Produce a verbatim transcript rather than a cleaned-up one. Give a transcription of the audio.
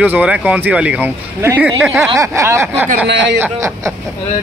हो रहे हैं, कौन सी वाली खाऊं? नहीं नहीं, आप, आपको करना है ये तो।